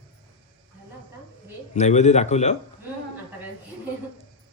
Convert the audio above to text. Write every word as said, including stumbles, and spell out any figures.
झालं आता? नैवेद्य दाखवलं. आता काय?